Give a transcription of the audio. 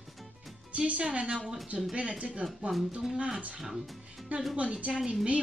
接下来呢，我准备了这个广东腊肠。那如果你家里没有